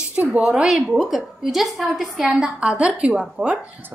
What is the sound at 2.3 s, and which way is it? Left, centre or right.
A woman's voice, centre.